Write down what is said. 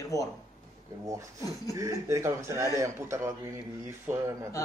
Earworm. Earworm. Jadi kalau misalnya ada yang putar lagu ini di event atau